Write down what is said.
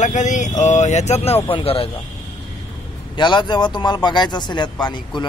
कधी ह्याच्यात नाही ओपन करायचा. याला जेव्हा तुम्हाला बघायचं असेल यात पाणी.